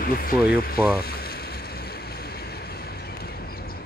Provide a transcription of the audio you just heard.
Before you park.